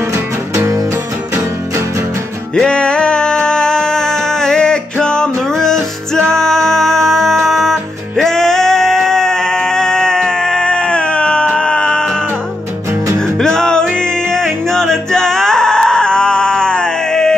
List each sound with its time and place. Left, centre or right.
2.5 s music: centre
13.4 s music: centre